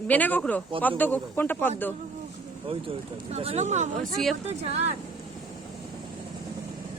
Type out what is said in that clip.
বেনে গোখরো, পদ্ম গোখরো, কোনটা পদ্ম? ওই তো, ওইটা। শুয়ে।